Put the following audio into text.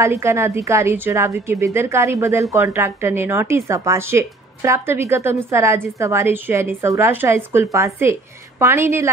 પાલિકાના અધિકારીએ જણાવ્યું કે બેદરકારી બદલ કોન્ટ્રાક્ટરને નોટિસ અપાશે. પ્રાપ્ત વિગત અનુસાર આજે સવારે શહેરની સૌરાષ્ટ્ર હાઈસ્કૂલ પાસે પાણીની